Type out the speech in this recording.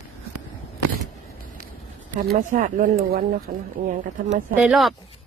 ธรรมชาติล้วนๆ เนาะค่ะเนาะ อิหยังก็ธรรมชาติ ในรอบ